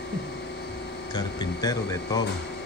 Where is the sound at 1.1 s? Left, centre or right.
Centre.